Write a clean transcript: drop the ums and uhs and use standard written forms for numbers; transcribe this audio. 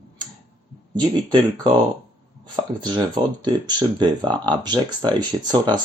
Dziwi tylko fakt, że wody przybywa, a brzeg staje się coraz